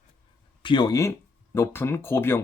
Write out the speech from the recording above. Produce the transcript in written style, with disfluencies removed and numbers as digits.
비용이 높은 고비용.